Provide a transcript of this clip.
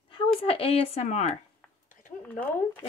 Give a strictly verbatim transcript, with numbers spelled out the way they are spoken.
How is that A S M R? I don't know.